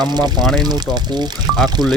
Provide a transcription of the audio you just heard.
ગામમાં પાણીનું ટોકું આખું.